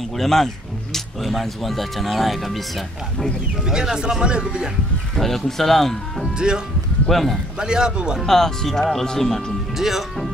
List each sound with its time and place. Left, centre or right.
0.2 s speech: centre
3.7 s speech: centre
5.1 s speech: centre
6.3 s speech: right
7.1 s speech: centre
7.5 s speech: centre
8.2 s speech: centre
9.8 s speech: centre